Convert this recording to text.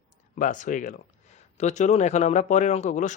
বাস, হয়ে গেল। তো চলুন এখন আমরা পরের অঙ্কগুলো।